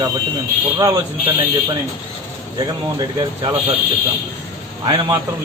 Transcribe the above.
కాబట్టి మేము పునరాలోచించండి అని చెప్పని జగన్మోహన్ రెడ్డి గారికి చాలాసార్లు చెప్పాం. ఆయన మాత్రం.